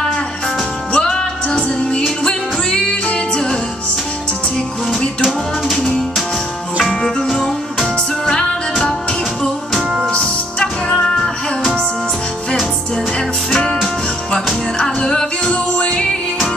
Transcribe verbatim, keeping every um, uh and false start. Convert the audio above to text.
What does it mean when greed leads us to take what we don't need? When we live alone, surrounded by people, we're stuck in our houses, fenced in and fed. Why can't I love you the way?